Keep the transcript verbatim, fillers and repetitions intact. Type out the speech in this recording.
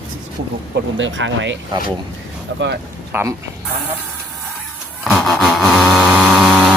ปุ่มกดปุ่มเดิมค้างไว้ ครับผม แล้วก็ ปั๊ม ปั๊มครับ